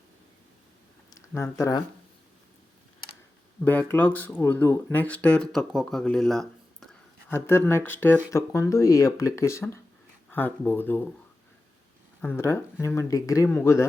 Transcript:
ನಂತರ ಬ್ಯಾಕ್ಲಾಗ್ಸ್ ಉಳಿದು next year ತಕ್ಕೋಕ್ಕಾಗಲಿಲ್ಲ, ಅದರ ನೆಕ್ಸ್ಟ್ ಇಯರ್ ತಕ್ಕೊಂಡು ಈ ಅಪ್ಲಿಕೇಶನ್ ಹಾಕ್ಬೋದು. ಅಂದ್ರೆ ನಿಮ್ಮ ಡಿಗ್ರಿ ಮುಗಿದ.